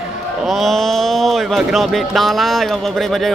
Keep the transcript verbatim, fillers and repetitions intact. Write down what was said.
អូយ បាទ ក្របនេះដល់ហើយបងប្អូនប្រិយមិត្តយើង។